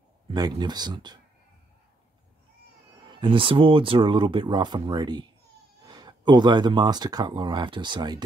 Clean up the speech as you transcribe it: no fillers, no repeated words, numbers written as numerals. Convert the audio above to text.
Magnificent. And the swords are a little bit rough and ready. Although the Master Cutler, I have to say,